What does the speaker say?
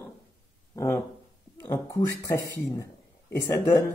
en couche très fine. Et ça donne.